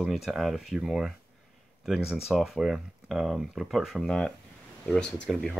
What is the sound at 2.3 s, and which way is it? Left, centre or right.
Speech, centre.